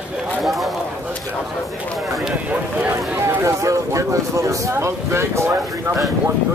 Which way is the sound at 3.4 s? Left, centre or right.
Right.